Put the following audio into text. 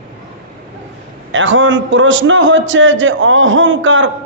এখন প্রশ্ন হচ্ছে যে অহংকার।